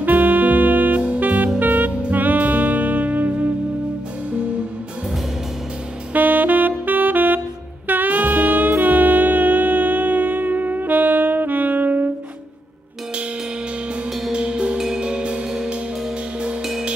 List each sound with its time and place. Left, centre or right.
0.0 s music: right
1.9 s music: right
2.1 s music: right
6.1 s saxophone: right
14.3 s music: right